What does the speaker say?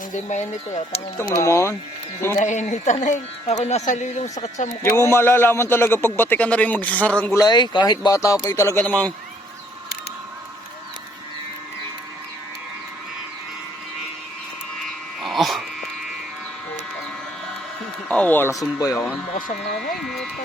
Hindi mainit eh. Tama Ito mo naman. Hindi nainitan eh. Ako nasa lilong sakit sa mukha. Hindi mo malalaman talaga pagbati ka na rin magsasaranggulay. Kahit bata pa talaga namang. Ah. Ah, wala sumba yan. Mukha sa nga ngayon.